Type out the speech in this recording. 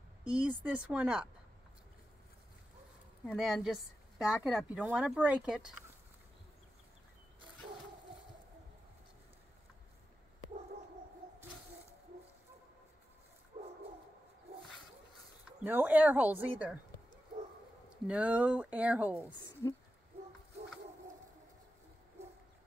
Ease this one up. And then just back it up. You don't want to break it. No air holes either. No air holes.